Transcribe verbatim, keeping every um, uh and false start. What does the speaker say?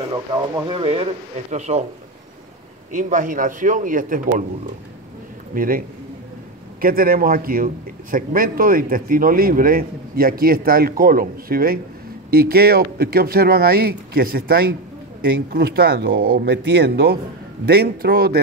Lo acabamos de ver, estos son invaginación y este es vólvulo. Miren, ¿qué tenemos aquí? Segmento de intestino libre y aquí está el colon, ¿sí ven? ¿Y qué, qué observan ahí? Que se está incrustando o metiendo dentro de